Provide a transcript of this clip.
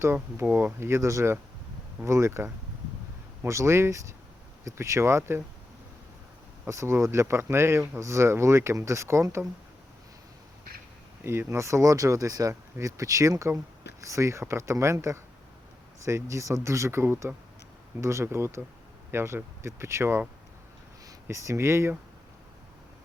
Бо є дуже велика можливість відпочивати, особливо для партнерів, з великим дисконтом і насолоджуватися відпочинком в своїх апартаментах. Це дійсно дуже круто. Дуже круто. Я вже відпочивав із сім'єю.